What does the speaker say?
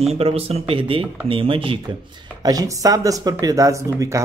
Para você não perder nenhuma dica. A gente sabe das propriedades do bicarbonato.